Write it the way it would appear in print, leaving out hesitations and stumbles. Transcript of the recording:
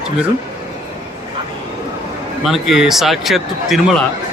మీరు మనకి సాక్షాత్తు తిరుమల.